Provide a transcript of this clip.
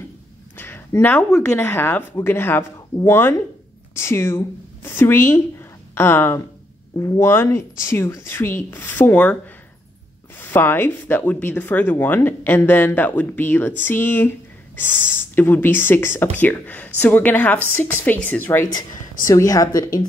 Now we're gonna have 1, 2, 3, 1, 2, 3, 4, 5. That would be the further one. And then that would be, let's see, it would be 6 up here. So we're gonna have 6 faces, right? So we have that in